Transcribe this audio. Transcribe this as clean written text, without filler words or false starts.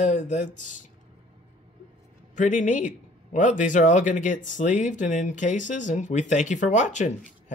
That's pretty neat. Well, these are all going to get sleeved and in cases, and we thank you for watching.